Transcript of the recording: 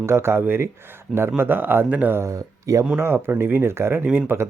Kaveri, Narmada and Yamuna, அப்புறம் நிவின் இருக்கார். நிவின் பக்கத்தில்.